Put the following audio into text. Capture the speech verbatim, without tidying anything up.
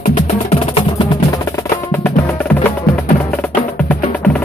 (no speech)